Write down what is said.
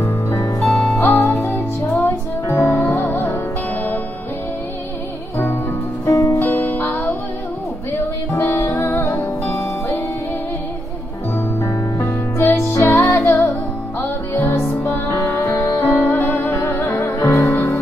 All the joys and love can bring, I will be remembering the shadow of your smile.